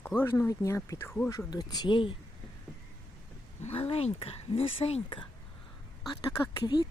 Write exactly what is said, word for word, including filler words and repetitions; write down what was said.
Кожного дня підходжу до цієї маленька, низенька, а така квітка.